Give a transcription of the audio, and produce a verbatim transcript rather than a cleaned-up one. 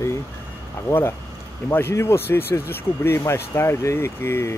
Agora, imagine vocês, vocês descobrirem mais tarde aí que